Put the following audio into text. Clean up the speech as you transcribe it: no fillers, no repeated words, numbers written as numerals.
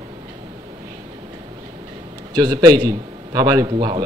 就是背景，它帮你补好了。